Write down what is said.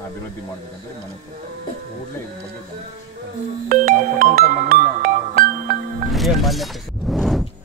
ಅಭಿವೃದ್ಧಿ ಮಾಡಬೇಕಂತೇಳಿ ಮನವಿ ಕೊಡ್ತಾ ಇದ್ದೀವಿ. ಕೂಡಲೇ ಇದ್ರ ಬಗ್ಗೆ ಗಮನ. ನಾವು ಕೊಟ್ಟಂಥ ಮನವಿನ ನಾವು ಇದೇ ಮಾನ್ಯ.